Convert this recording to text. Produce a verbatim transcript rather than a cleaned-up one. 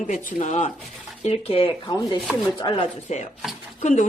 배추는 이렇게 가운데 심을 잘라주세요. 근데